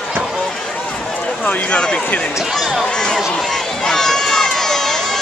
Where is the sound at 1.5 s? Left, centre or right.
Left.